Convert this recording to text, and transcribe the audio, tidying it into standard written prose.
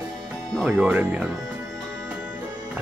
No llore, mi alma.